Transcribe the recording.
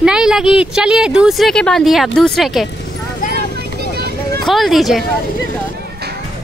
नहीं लगी। चलिए दूसरे के बांधिए, आप दूसरे के खोल दीजिए।